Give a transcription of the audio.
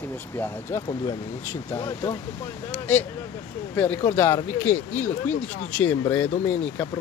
In spiaggia con due amici intanto, e per ricordarvi che il 15 dicembre, domenica